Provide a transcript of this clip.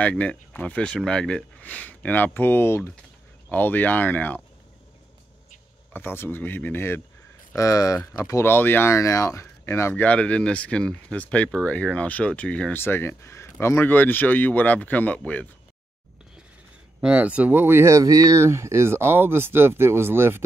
Magnet, my fishing magnet, and I pulled all the iron out. I thought something was gonna hit me in the head. I pulled all the iron out, and I've got it in this paper right here, and I'll show it to you here in a second. But I'm gonna go ahead and show you what I've come up with. All right, so what we have here is all the stuff that was left